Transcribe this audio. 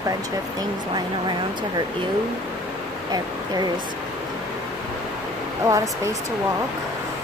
Bunch of things lying around to hurt you. There's a lot of space to walk.